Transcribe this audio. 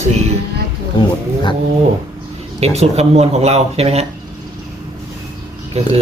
4 ทั้งหมด โอ้ เป็นสูตรคำนวณของเราใช่ไหมฮะ ก็คือ